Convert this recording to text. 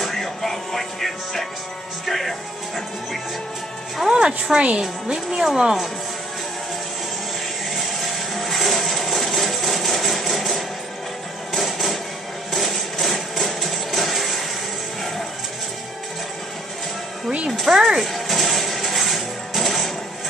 About like insects, scared and weak. I'm on a train. Leave me alone. Revert!